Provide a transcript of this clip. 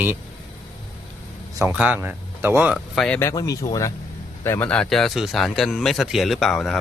นี้ สองข้างนะแต่ว่าไฟแอร์แบ็กไม่มีโชว์นะ แต่มันอาจจะสื่อสารกันไม่เสถียรหรือเปล่านะครับ